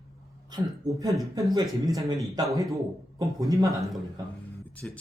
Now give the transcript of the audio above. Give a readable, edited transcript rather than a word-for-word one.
한 5편, 6편 후에 재밌는 장면이 있다고 해도 그건 본인만 아는 거니까. 그치.